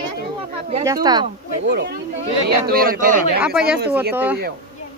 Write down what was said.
Ya está. ¿Seguro? Sí, ya estuvieron todos. Ah, pues ya estuvo todo.